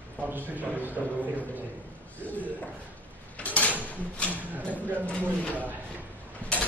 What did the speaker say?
I'll just take this stuff over here. I forgot.